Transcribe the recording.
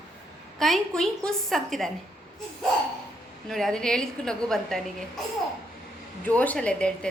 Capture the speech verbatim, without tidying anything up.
ಕೈ ಕುಯ್ ಕುಸ್ ಅಂತಿದ್ದಾನೆ ನೋಡಿ. ಅದನ್ನು ಹೇಳಿದ್ಕೂ ನಗು ಬಂತ ಅವನಿಗೆ, ಜೋಶಲ್ಲಿ ಎದ್ದೇಳ್ತಾ.